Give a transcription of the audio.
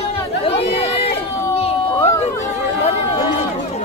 여기.